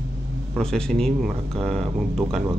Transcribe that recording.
Proses ini membutuhkan waktu.